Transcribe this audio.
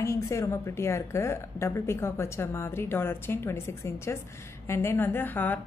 ஹேங்கிங்ஸே ரொம்ப ப்ரிட்டியாக இருக்குது. Double peacock வச்ச மாதிரி dollar chain 26 inches. And then வந்து ஹார்ட்.